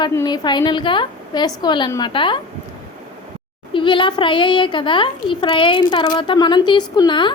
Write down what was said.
వాటిని ఫైనల్గా వేసుకోవాలన్నమాట. ఇవి ఇలా ఫ్రై అయ్యాయి కదా, ఈ ఫ్రై అయిన తర్వాత మనం తీసుకున్న